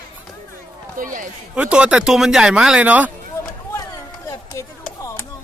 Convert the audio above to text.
ตัวใหญ่ เฮ้ยตัวแต่ตัวมันใหญ่มากเลยเนาะ ตัวมันอ้วนเลยเกือบเก๋จะดูผอมลง